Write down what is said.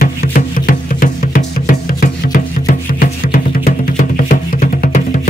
(no speech)